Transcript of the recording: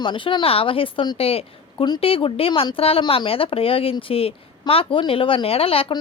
మనుషులను ఆవహిస్తుంటే కుంటి గుడ్డి మంత్రాలు మా మీద ప్రయోగించి మాకు నిలువ నీడ లేకుండా.